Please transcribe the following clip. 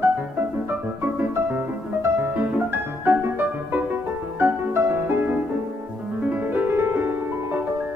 (no speech)